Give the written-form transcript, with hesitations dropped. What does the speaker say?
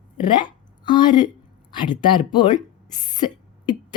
ர 6. அடுத்தாற்போல் ஸ் இத்.